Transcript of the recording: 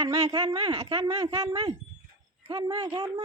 านมา คลานมา คลานมา คลานมา คลานมา คลานมา